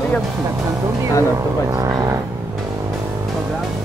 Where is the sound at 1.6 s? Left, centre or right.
Right.